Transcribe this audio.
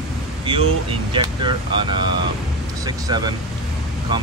Fuel injector on a 6.7.